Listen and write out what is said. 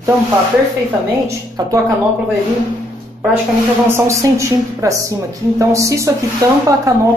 Tampar perfeitamente, a tua canopla vai vir praticamente avançar 1 centímetro para cima aqui. Então, se isso aqui tampa, a canopla